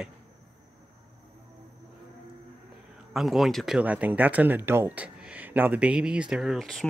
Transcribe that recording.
I'm going to kill that thing. That's an adult. Now the babies, they're small.